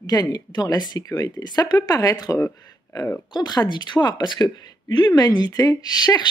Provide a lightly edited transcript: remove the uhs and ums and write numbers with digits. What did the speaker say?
Gagner dans la sécurité. Ça peut paraître contradictoire parce que l'humanité cherche.